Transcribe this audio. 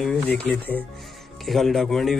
में देख लेते हैं कि खाली डॉक्यूमेंट।